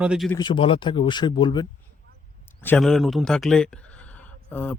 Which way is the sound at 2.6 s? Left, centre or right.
Centre.